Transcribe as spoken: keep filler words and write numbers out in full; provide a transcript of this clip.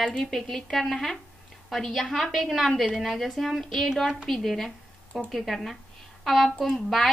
Gallery पे click करना है और यहाँ पे एक नाम दे देना है, जैसे हम ए डॉट पी दे रहे हैं, ओके करना है। अब आपको बाय।